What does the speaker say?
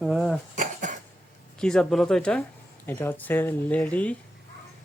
কি জাত বলো তো এটা? এটা হচ্ছে লেডি।